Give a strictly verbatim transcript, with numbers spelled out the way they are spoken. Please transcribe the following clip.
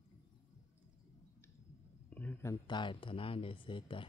กันตายแต่หน้าเนี่ยเสียใจ。